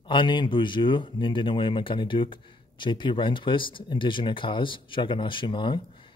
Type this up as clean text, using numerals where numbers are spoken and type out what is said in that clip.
Aaniin boozhoo, nindinawe maganidok JP Rehnquist, indizhinikaaz Zhaaganaashiimong.